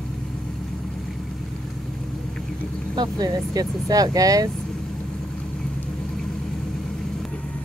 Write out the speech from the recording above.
Hopefully this gets us out, guys.